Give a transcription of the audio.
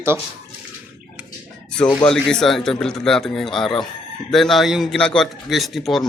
Ito. So bali guys, ito yung pinalitan natin ngayong araw. Then yung ginagawa guys ni Foreman.